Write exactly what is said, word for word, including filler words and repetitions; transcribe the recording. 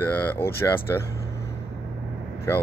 Uh, Old Shasta, California.